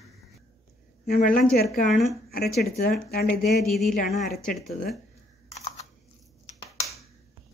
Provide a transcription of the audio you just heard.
ഞാൻ വെള്ളം ചേർക്കുകയാണ് അരച്ചെടുത്തത്. അതുകൊണ്ട് ഇതേ രീതിയിലാണ് അരച്ചെടുത്തത്.